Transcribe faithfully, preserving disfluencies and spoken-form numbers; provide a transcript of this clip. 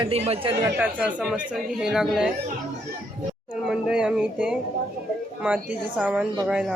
बचत गटाचं असं मस्त हे लागलंय. तर मंडळी, आम्ही इथे मातीचं सामान बघायला.